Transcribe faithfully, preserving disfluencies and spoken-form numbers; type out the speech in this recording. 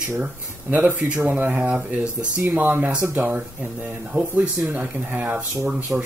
Another future one that I have is the Simon Massive Dark, and then hopefully soon I can have Sword and Sorcery.